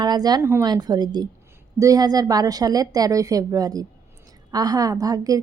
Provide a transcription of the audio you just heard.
মারা যান হুমায়ুন ফরিদী 2012 সালের 13ই ফেব্রুয়ারি। আহা, ভাগ্যের।